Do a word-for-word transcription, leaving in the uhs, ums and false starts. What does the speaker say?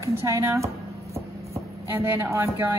Container, and then I'm going